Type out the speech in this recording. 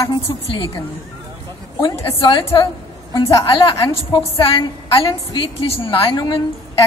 Zu pflegen. Und es sollte unser aller Anspruch sein, allen friedlichen Meinungen,